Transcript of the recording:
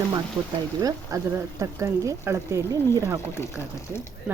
ಮಾಡ್ಕೋತಾ ಇದ್ದೀವಿ, ಅದರ ತಕ್ಕಂಗೆ ಅಳತೆಯಲ್ಲಿ ನೀರು ಹಾಕೋಬೇಕಾಗತ್ತೆ.